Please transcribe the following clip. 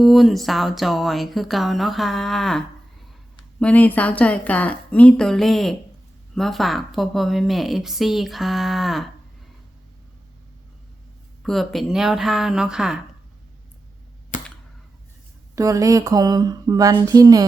นสาวจอยคือเก่าเนาะค่ะ เมื่อในสาวจอยกะมีตัวเลขมาฝากพ่อพ่อแม่แม่ FC ค่ะ เพื่อเป็นแนวทางเนาะค่ะ ตัวเลขของวันที่